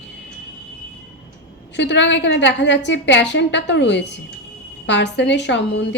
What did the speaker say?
সুতরাং এখানে দেখা যাচ্ছে প্যাশনটা তো রয়েছে পার্সনের সম্বন্ধে।